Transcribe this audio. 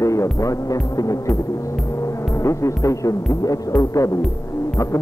Day of broadcasting activities. This is station DXOW, a